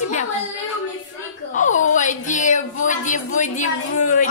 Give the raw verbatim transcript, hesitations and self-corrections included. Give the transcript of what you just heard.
Aoleu, mi-e frică. Oh, de budi, budi, budi.